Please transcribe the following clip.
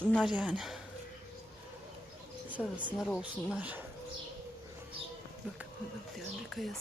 Bunlar yani. Sarılsınlar olsunlar. Bakın burada bir tane de kayası.